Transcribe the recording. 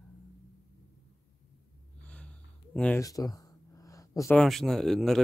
Nie jest to. No, starałem się najlepiej.